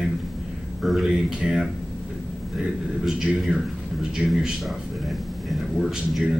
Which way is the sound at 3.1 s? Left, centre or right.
Centre.